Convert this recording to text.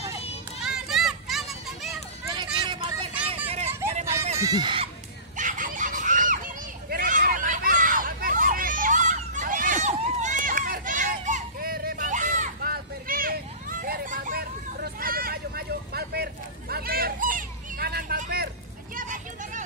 Kanan, kanan, Tebil. Kiri, kiri, Balper, kiri, kiri, kiri, Balper. Kiri, kiri, Balper, Balper, kiri. Balper, kiri, kiri, Balper, Balper, kiri, kiri, Balper. Terus maju, maju, maju, Balper, Balper. Kanan, Balper.